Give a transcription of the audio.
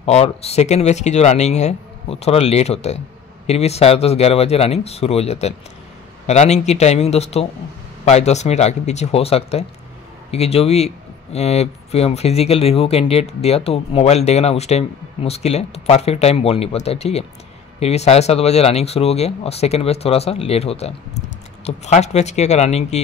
और second batch की जो रनिंग है वो थोड़ा लेट होता है, फिर भी 10:30-11 बजे रनिंग शुरू हो जाता है। रनिंग की टाइमिंग दोस्तों 5-10 मिनट आगे पीछे हो सकता है, क्योंकि जो भी physical review candidate दिया तो मोबाइल देखना उस टाइम मुश्किल है, तो परफेक्ट टाइम बोल नहीं पाता है, ठीक है। फिर भी 7:30 बजे रनिंग शुरू हो गया और सेकेंड बैच थोड़ा सा लेट होता है। तो फर्स्ट बैच की अगर रनिंग की